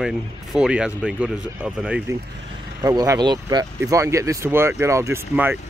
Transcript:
I mean, 40 hasn't been good as of an evening, but we'll have a look. But if I can get this to work, then I'll just make